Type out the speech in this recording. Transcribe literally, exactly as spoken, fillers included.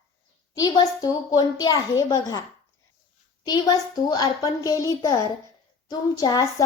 ती वस्तू कोणती आहे बघा. ती वस्तू अर्पण केली तर तुमच्या.